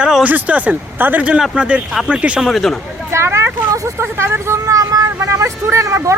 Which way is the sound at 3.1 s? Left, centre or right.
Right.